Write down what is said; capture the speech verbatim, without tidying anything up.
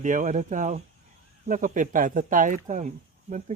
เดียวอะนะเจ้า แล้วก็เป็นป่าสไตล์จ้ำมันเป็น